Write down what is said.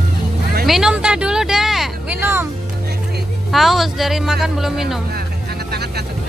Minum teh dulu, Dek. Minum. Haus dari makan belum minum. Anget-anget kan.